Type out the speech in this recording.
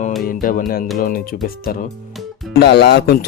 ఏంటి అవన్నీ అందులో చూపిస్తారు. అలా కొంచెం.